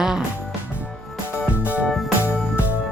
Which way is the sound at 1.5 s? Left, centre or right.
Right.